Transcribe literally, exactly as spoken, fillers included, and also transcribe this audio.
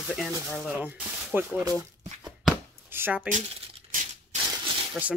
The end of our little quick little shopping for some.